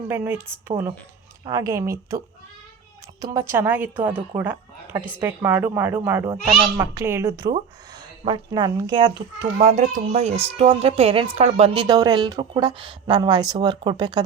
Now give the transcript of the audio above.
Bend with spoon ಆ game ಇತ್ತು. ತುಂಬ ಚೆನ್ನಾಗಿತ್ತು ಅದು ಕೂಡ. ಪಾರ್ಟಿಸಿಪೇಟ್ ಮಾಡು ಮಾಡು ಮಾಡು ಅಂತ ನನ್ನ ಮಕ್ಳು ಹೇಳಿದ್ರು. ಬಟ್ ನನಗೆ ಅದು ತುಂಬ ಅಂದರೆ ತುಂಬ, ಎಷ್ಟು ಅಂದರೆ ಪೇರೆಂಟ್ಸ್ಗಳು ಬಂದಿದ್ದವರೆಲ್ಲರೂ ಕೂಡ ನಾನು ವಾಯ್ಸ್ ಓವರ್ ಕೊಡಬೇಕಾದ್ರೆ.